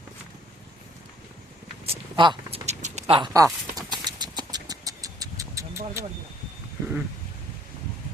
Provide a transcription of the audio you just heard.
ஆ ஆ ஆ.